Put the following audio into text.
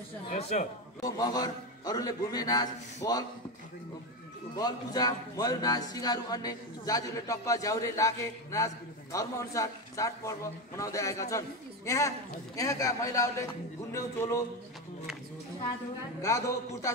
मगरहरूले भूमे नाच, बल पूजा, मयुर नाच, सिँगारू अन्य जातिहरूले टप्पा, झ्याउरे, लाखे नाच धर्म अनुसार चाडपर्व मनाउँदै आएका छन्। यहाँका महिलाहरूले गुन्यु चोलो, गाधो कुर्ता।